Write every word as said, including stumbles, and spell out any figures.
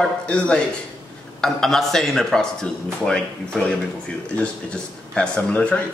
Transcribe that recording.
It's like, I'm, I'm not saying they're prostitutes before I, before I get me confused. It just, it just has similar traits.